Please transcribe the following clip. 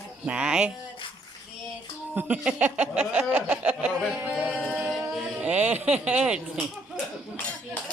ไหน เออ